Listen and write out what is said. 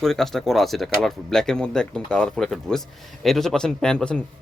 করে কাজটা করা আছে। এটা কালারফুল ব্ল্যাকের মধ্যে একদম কালারফুল একটা ড্রেস। এটা হচ্ছে পাচ্ছেন প্যান্ট পাচ্ছেন।